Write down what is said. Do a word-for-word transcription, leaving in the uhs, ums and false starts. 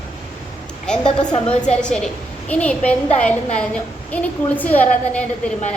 എന്തൊക്കെ സംഭവിച്ചാലും ശരി, ഇനിയിപ്പോൾ എന്തായാലും നനഞ്ഞു, ഇനി കുളിച്ച് കയറാൻ തന്നെ എന്റെ തീരുമാനം.